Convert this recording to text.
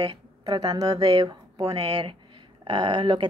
Tratando de poner lo que